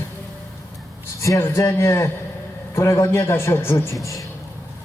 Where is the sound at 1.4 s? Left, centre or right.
Left.